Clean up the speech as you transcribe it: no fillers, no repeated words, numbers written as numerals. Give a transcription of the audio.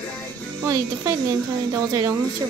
Well, you defeat the entire dolls are the only.